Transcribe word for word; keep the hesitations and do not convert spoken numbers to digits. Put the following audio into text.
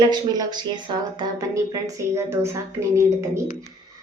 ಲಕ್ಷ್ಮೀ ಲಕ್ಷ್ಮಿಗೆ ಸ್ವಾಗತ. ಬನ್ನಿ ಫ್ರೆಂಡ್ಸ್, ಈಗ ದೋಸಾಕ್ ನೆನೆ ಇಡ್ತೀನಿ.